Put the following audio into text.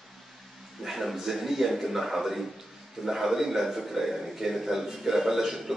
نحن ذهنيا كنا حاضرين لهالفكره، يعني كانت هالفكرة بلشت.